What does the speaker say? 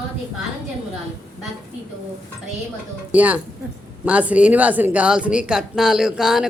కాలం జన్మురాలు భక్తితో ప్రేమతో. యా, మా శ్రీనివాసునికి కావాల్సిన కట్నాలు కాను.